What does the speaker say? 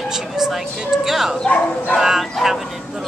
And she was like, good to go. Go out having a little